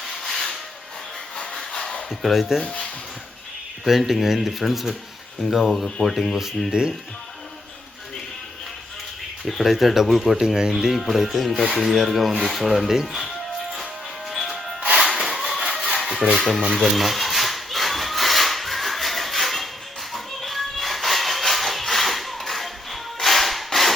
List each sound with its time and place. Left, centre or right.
0.0 s a sound: centre
2.2 s speech: centre
2.6 s speech: left
3.8 s speech: centre
6.7 s speech: right
9.4 s speech: centre
10.4 s speech: centre
10.9 s speech: centre
14.3 s music: centre
14.9 s a sound: centre
16.3 s speech: centre
16.7 s rub: centre
20.1 s a sound: centre